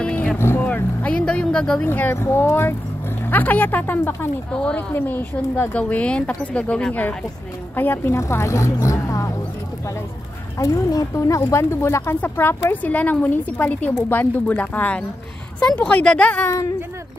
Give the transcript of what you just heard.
Airport. Ayun daw yung gagawing airport. Ah, kaya tatambakan nito, reclamation gagawin, tapos gagawing airport. Kaya pinapaalis yung mga tao dito pala. Ayun, eto na, Obando, Bulacan. Sa proper sila ng Municipality of Obando, Bulacan. Saan po kayo dadaan?